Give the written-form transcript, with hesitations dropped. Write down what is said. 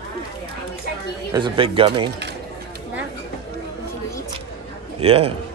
There's a big gummy. That we can eat. Yeah.